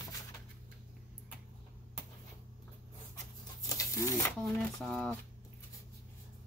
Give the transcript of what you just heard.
All right, pulling this off.